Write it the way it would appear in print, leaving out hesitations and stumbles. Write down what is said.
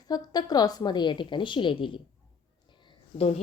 फक्त क्रॉसमध्ये या ठिकाणी शिलाई दिली. दोन्ही.